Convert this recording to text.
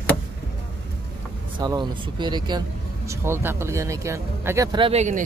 Saloni super ekan, chexol taqilgan ekan. Aka, probegi?